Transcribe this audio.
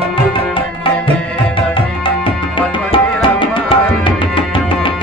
(no speech)